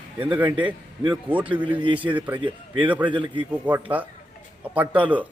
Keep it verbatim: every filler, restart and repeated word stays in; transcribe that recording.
ఎందుకంటే నేను కోట్లు విలువ చేసేది ప్రజ పేద ప్రజలకి ఎక్కువ కోట్ల పట్టాలు.